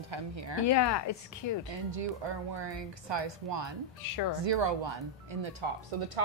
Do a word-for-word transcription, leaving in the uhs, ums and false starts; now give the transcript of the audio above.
Hem here. Yeah, it's cute. And you are wearing size one. Sure. Zero one in the top. So the top.